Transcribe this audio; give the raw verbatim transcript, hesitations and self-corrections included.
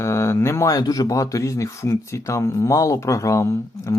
Немає дуже багато різних функцій, там мало програм.